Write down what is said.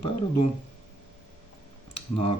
Попереду на